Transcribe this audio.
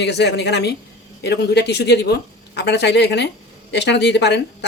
গেছে। এখন এখানে আমি এরকম দুইটা টিস্যু দিয়ে দিব। আপনারা চাইলে এখানে স্ট্যান্ড দিয়ে দিতে পারেন।